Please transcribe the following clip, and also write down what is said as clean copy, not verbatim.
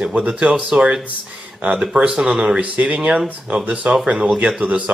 With the Two of Swords, the person on the receiving end of this offer, and we'll get to this